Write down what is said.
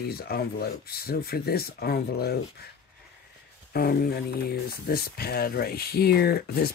These envelopes. So for this envelope, I'm going to use this pad right here, this